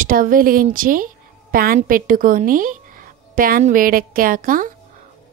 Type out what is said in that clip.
Stove వెలిగించి pan పెట్టుకొని pan వేడెక్కాక.